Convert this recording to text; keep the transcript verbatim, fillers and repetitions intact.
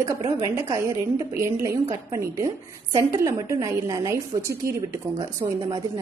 அதுக்கப்புறம் வெண்டைக்காயை ரெண்டு எண்ட்லையும் கட் பண்ணிட்டு சென்டரில் மட்டும் நை நைஃப் வச்சு கீறி விட்டுக்கோங்க. ஸோ இந்த மாதிரி.